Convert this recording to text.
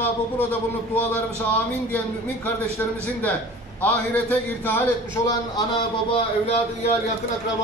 Burada bulunup dualarımıza amin diyen mümin kardeşlerimizin de ahirete irtihal etmiş olan ana, baba, evladı, iyal, yakın akraba.